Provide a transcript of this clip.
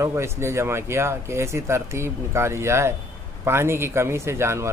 को इसलिए जमा किया कि ऐसी तरतीब निकाली जाए पानी की कमी से जानवर।